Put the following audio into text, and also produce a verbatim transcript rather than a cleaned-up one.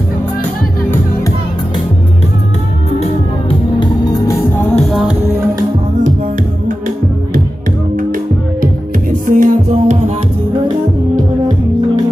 It's all about you, all about you. Can't say I don't when I do.